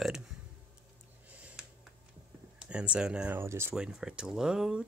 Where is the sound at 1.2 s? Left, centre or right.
Centre.